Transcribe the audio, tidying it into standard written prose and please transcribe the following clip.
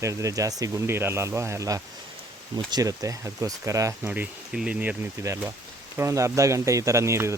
ಹೇಳಿದ್ರೆ ಜಾಸ್ತಿ ಗುಂಡಿ ಇರಲ್ಲ ಅಲ್ವಾ, ಎಲ್ಲ ಮುಚ್ಚಿರುತ್ತೆ. ಅದಕ್ಕೋಸ್ಕರ ನೋಡಿ ಇಲ್ಲಿ ನೀರು ನಿಂತಿದೆ ಅಲ್ವಾ. ಒಂದು ಅರ್ಧ ಗಂಟೆ ಈ ಥರ ನೀರಿರುತ್ತೆ.